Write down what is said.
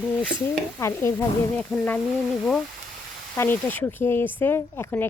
নিয়েছি। আর এভাবে আমি এখন নামিয়ে নিব। পানিটা শুকিয়ে গেছে। এখন।